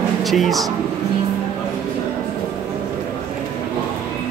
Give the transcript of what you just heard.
Cheese.